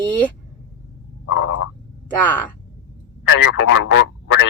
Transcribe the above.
อ๋อ จ้า แต่อยู่ผมมันบ่ได้